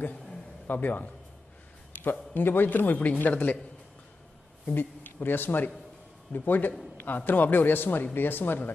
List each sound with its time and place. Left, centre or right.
0.7 s speech: left
2.0 s speech: left
4.7 s a man's voice: left